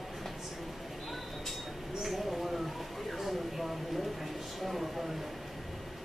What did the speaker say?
You don't want to comment, Bob, you know, snow up on.